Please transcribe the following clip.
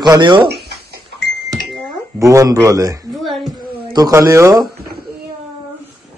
कसले हो? भुवन ब्रोले। त्यो कसले हो?